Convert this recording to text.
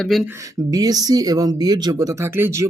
পারবেন। বিএসসি এবং বিএড যোগ্যতা থাকলে। জিও।